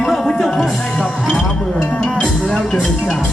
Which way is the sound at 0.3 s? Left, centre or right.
Centre.